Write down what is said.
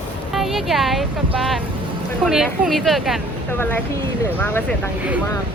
แยกย้ายกลับบ้าน พรุ่งนี้เจอกัน เป็นวันแรกที่เหนื่อยมากและเสียตังค์เยอะมาก